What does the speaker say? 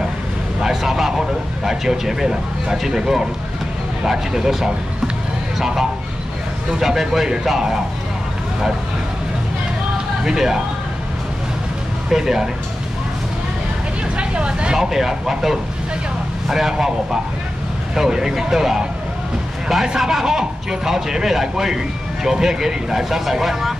来300块的，来招一个买来，来这个阁予你，来这个阁送300，拄则买鲑鱼的走来啊，来，几块啊？八块呢？9块啊，我倒，按呢花500，倒因为倒啊，来300块，招头一个买来鲑鱼，9片给你，来300块。